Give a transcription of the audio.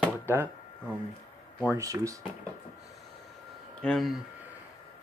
Like that, orange juice. And.